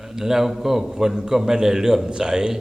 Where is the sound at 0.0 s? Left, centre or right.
Centre.